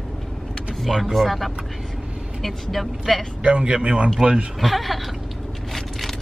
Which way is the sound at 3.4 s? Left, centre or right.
Right.